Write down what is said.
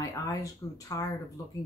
My eyes grew tired of looking.